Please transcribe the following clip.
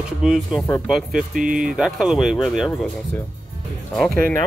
Ultra Boost going for $1.50. That colorway rarely ever goes on sale. Okay, now.